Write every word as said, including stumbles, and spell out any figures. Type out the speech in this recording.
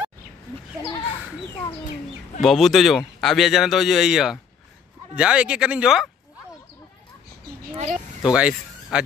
બાબુ તો જો, આ બે જણા તો જો અહીંયા જાઓ, એક એક કરીને જો. તો ગાઈસ, આ.